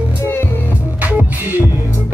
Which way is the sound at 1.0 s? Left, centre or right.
Right.